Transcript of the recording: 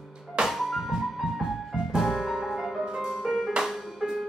(no speech)